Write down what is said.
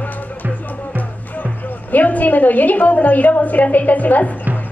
両チームのユニフォームの色をお知らせいたします。